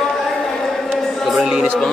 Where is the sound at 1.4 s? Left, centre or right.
Centre.